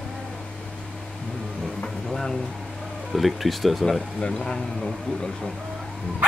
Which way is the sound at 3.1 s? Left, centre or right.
Centre.